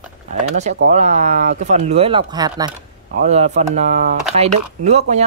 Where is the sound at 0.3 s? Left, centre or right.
Right.